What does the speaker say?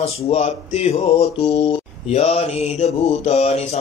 suvatthi hotu. Yānīdha bhūtāni.